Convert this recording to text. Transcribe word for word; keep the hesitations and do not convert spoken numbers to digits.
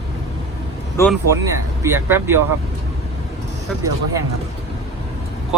โดนฝนเนี่ย เปียกแป๊บเดียวครับ แป๊บเดียวก็แห้งครับ